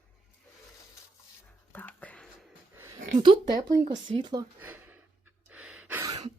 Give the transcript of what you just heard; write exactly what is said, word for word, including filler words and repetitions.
Так. Ну тут тепленько, світло.